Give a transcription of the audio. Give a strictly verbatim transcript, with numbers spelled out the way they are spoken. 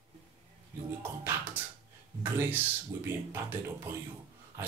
You will contact. Grace will be imparted upon you.